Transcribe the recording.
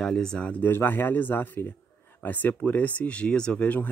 Realizado. Deus vai realizar, filha. Vai ser por esses dias. Eu vejo um